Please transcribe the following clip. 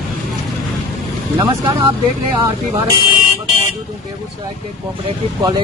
नमस्कार, आप देख रहे हैं आरपी भारत। मैं इस वक्त मौजूद हूँ बेगूसराय के कोऑपरेटिव कॉलेज।